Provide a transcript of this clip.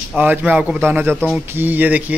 आज मैं आपको बताना चाहता हूँ कि ये देखिए।